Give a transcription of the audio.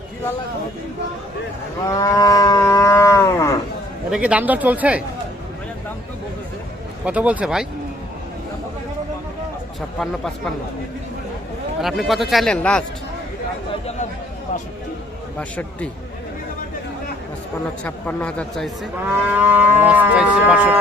এটা কি দাম দর চলছে? কত বলছে ভাই? 56, 55। আর আপনি কত চাইলেন লাস্ট? 62। 55, 56 হাজার চাইছে, লাস্ট চাইছে 62।